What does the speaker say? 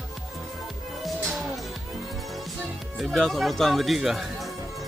Ребята, вот там Рига.